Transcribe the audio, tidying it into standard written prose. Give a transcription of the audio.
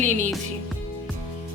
নিয়ে নিয়েছি।